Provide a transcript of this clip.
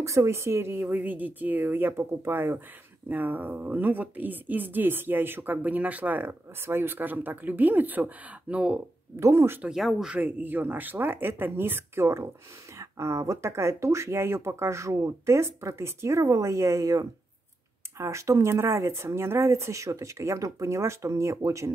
Люксовой серии, вы видите, я покупаю. Ну вот и здесь я еще как бы не нашла свою, скажем так, любимицу, но думаю, что я уже ее нашла. Это Мисс Керл. Вот такая тушь, я ее покажу тест, протестировала я ее. Что мне нравится? Мне нравится щеточка. Я вдруг поняла, что мне очень